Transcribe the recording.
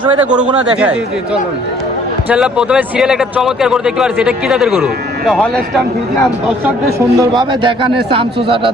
সবাই গরুগুনা দেখায়। জি জি চলুন। ইনশাআল্লাহ প্রথমে সিরিয়াল একটা চমৎকার গরু দেখতে পাচ্ছি, এটা কি জাতের গরু? এটা হলস্টাইন ফ্রিজিয়ান। দর্শকদের সুন্দরভাবে দেখানে চামচুচাটা।